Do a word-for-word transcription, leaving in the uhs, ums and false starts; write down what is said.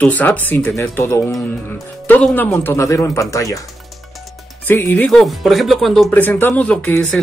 tus apps sin tener todo un, todo un amontonadero en pantalla. Sí, y digo, por ejemplo, cuando presentamos lo que es el